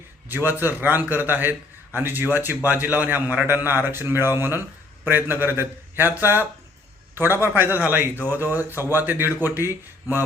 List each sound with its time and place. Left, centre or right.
0.3 s a man's voice: right